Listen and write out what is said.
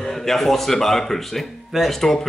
Jeg fortsætter bare med pølse, ikke? Hvad? En stor.